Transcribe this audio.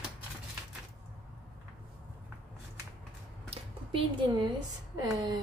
Bu bildiğiniz.